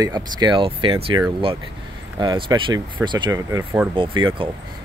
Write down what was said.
Upscale, fancier look, especially for such an affordable vehicle.